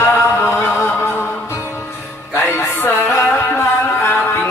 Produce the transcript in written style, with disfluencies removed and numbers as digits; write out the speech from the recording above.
Kay sarap ng ating